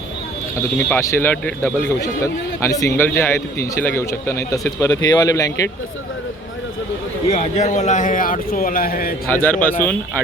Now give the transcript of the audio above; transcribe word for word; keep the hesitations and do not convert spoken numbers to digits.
आता तुम्ही पाचशेला डबल घेऊ शकतात आणि सिंगल जे आहे ते तीनशेला घेऊ शकता. नाही तसेच परत हे वाले ब्लँकेट? ये हजार वाला है, आठ सौ वाला है, छह सौ. हजारपासून.